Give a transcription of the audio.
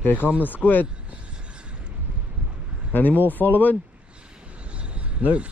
Here come the squid. Any more following? Nope.